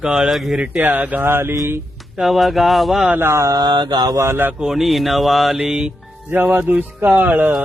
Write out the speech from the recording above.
काळ घिरट्या घाली तवा गावाला गावाला कोणी नवाली, जेव्हा दुष्काळ.